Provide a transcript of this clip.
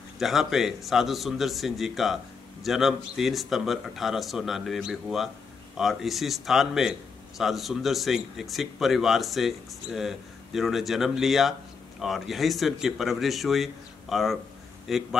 जहाँ पे साधु सुंदर सिंह जी का जन्म 3 सितंबर 1899 में हुआ। और इसी स्थान में साधु सुंदर सिंह एक सिख परिवार से जिन्होंने जन्म लिया और यहीं से उनकी परवरिश हुई और एक।